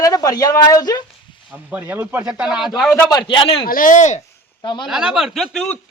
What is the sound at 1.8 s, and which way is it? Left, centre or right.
Speech, right.